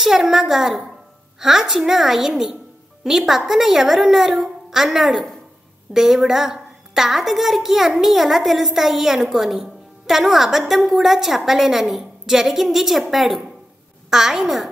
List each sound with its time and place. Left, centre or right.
0.0 s a woman's voice: centre